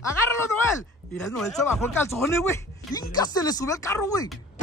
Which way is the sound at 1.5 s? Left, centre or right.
Centre.